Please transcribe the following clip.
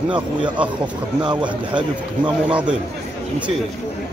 خويا اخ، فقدنا واحد الحبيب، فقدنا مناضل، فهمتي.